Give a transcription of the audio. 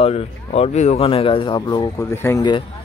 और भी दुकान है गाइस, आप लोगों को दिखाएंगे।